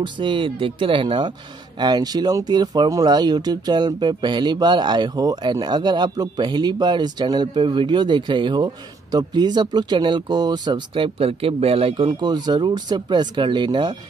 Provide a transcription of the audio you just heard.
से देखते रहना। एंड शिलोंग तीर formula YouTube channel पे पहली बार आए हो एंड अगर आप लोग पहली बार इस चैनल पे वीडियो देख रहे हो तो प्लीज़ आप लोग चैनल को सब्सक्राइब करके बेल आइकन को ज़रूर से प्रेस कर लेना।